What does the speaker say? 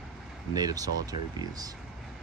native solitary bees.